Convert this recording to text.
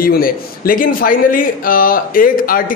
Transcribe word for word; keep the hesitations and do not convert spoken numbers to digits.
ने। लेकिन फाइनली एक आर्टिकल।